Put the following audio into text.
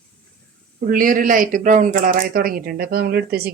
ഉള്ളി ഒരു light brown കളറായി തുടങ്ങിയിട്ടുണ്ട്. അപ്പോൾ നമ്മൾ എടുത്ത്.